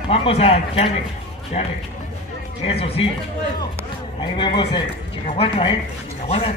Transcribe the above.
Vamos a echarle, echarle. Eso sí. Ahí vemos el Chicahuaxtla, ¿eh? Chicahuaxtla.